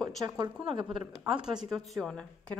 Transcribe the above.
C'è qualcuno che potrebbe... Altra situazione che